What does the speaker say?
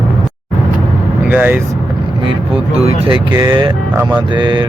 Guys, Mirpur 2 থেকে আমাদের।